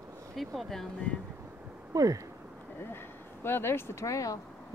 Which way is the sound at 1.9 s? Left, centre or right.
Right.